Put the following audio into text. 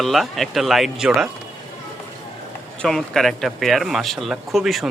একটা লাইট জোড়া, চমৎকার একটা পেয়ার, মাশাআল্লাহ খুবই সুন্দর।